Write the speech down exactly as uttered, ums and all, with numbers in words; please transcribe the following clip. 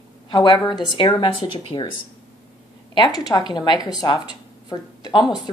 However, this error message appears. After talking to Microsoft for almost